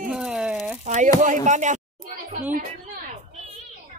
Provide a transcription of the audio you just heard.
É. Aí eu vou arribar minha...